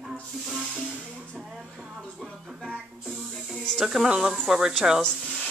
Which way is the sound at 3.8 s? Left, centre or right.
Centre.